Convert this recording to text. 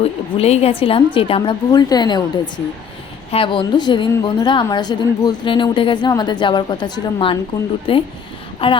ভুলেই গেছিলাম যে এটা আমরা ভুল ট্রেনে উঠেছি। হ্যাঁ বন্ধু, সেদিন বন্ধুরা আমরা সেদিন ভুল ট্রেনে উঠে গেছিলাম। আমাদের যাওয়ার কথা ছিল মানকুণ্ডুতে, আর